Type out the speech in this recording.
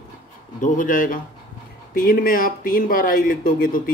2 हो जाएगा। 3 में आप 3 बार आई लिख दोगे तो 3।